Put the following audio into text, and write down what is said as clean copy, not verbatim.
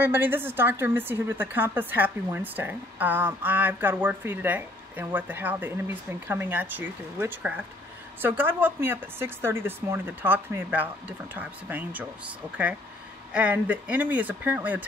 Everybody, this is Dr. Missy Hood with the Compass. Happy Wednesday. I've got a word for you today and how the enemy's been coming at you through witchcraft. So God woke me up at 6:30 this morning to talk to me about different types of angels, okay? And the enemy is apparently